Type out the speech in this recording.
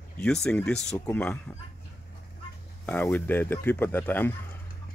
Using this sukuma with the people that I am.